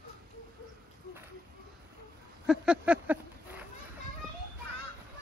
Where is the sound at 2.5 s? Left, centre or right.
Centre.